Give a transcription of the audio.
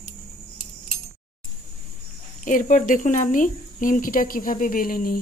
এরপর দেখুন আমি নিমকিটা কিভাবে বেলে নিই।